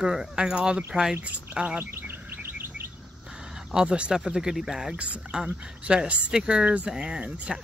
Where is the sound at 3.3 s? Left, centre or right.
Centre.